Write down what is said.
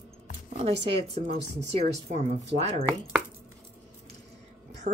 Well, they say it's the most sincerest form of flattery.